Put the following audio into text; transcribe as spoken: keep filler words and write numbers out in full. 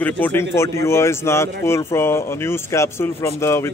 Reporting for T O S Nagpur for a news capsule from the.